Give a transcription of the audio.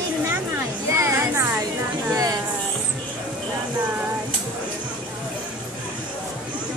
Nanay. Yes. Nanay, nanay. Yes. Nanay.